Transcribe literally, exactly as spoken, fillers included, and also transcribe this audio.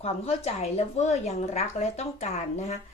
ความเข้าใจ Lover ยังรักและต้องการนะคะ